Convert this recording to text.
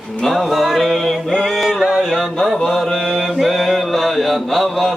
Навари, милая, навари, милая, навари.